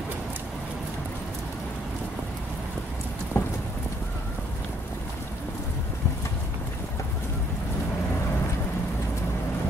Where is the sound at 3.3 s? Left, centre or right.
Left.